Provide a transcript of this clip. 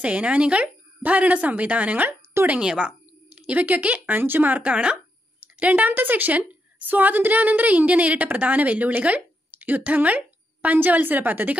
സേനാനികൾ, ഭരണ സംവിധാനങ്ങൾ തുടങ്ങിയവ. ഇവയ്ക്കൊക്കെ 5 മാർക്കാണ്. രണ്ടാമത്തെ സെക്ഷൻ സ്വാതന്ത്ര്യാനന്തര ഇന്ത്യ നേരിട്ട പ്രധാന വെല്ലുവിളികൾ, യുദ്ധങ്ങൾ, പഞ്ചവത്സര പദ്ധതികൾ.